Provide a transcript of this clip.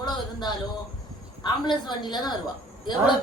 எவ்வளவு இருந்தாலும் ஆம்புலன்ஸ் வண்டியில தான் வருவா. எவ்வளவு.